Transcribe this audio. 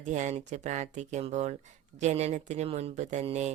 ധ്യാനിച്ച് പ്രാർത്ഥിക്കുമ്പോൾ ജനനത്തിന് മുൻപ് തന്നെ.